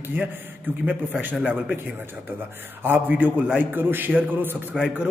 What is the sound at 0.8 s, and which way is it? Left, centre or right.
Speech, right.